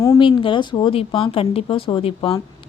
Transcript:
மூமின்களை சோதிப்பான், கண்டிப்பாக சோதிப்பான்.